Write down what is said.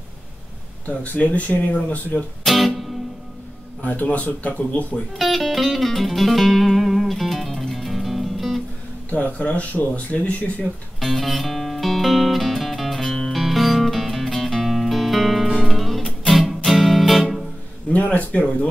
Так, следующий ревер у нас идет. А, это у нас вот такой глухой. Так, хорошо. Следующий эффект. Мне нравится первые два.